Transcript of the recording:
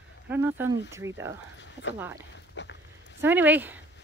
I don't know if I'll need 3 though. That's a lot. So anyway,